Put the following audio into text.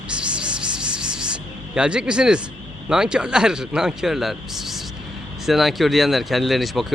Pis, pis, pis, pis, pis, pis. Gelecek misiniz? Nankörler, nankörler. Pis, pis, pis. Size nankör diyenler kendilerine hiç bakıyor.